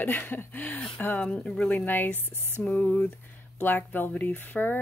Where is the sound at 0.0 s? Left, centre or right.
Left.